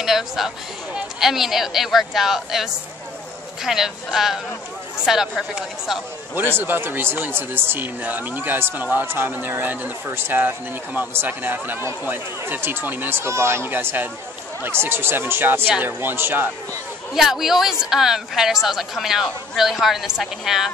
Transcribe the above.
Of. So, I mean, it worked out. It was kind of set up perfectly. So. What is it about the resilience of this team that, I mean, you guys spent a lot of time in their end in the first half, and then you come out in the second half, and at one point, 15, 20 minutes go by, and you guys had like 6 or 7 shots to their one shot. Yeah, we always pride ourselves on coming out really hard in the second half.